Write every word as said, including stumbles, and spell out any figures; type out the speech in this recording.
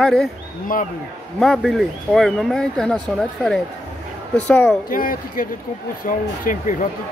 Mare? Mabile. Mabile. Olha, o nome é internacional, é diferente. Pessoal... Tem a etiqueta de composição, o C N P J.